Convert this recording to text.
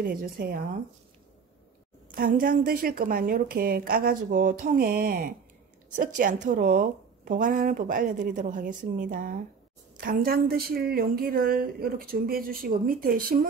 해주세요. 당장 드실 것만 이렇게 까가지고 통에 썩지 않도록 보관하는 법 알려드리도록 하겠습니다. 당장 드실 용기를 이렇게 준비해 주시고 밑에 신문.